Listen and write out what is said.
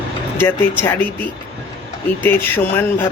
যাতে চারিদিক ইটের সমানভাবে।